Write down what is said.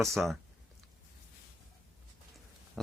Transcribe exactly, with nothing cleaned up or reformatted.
Роса.